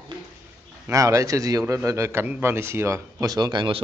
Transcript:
Nào đấy, chưa gì cũng đã cắn bao lì xì rồi. Ngồi xuống cái, ngồi xuống.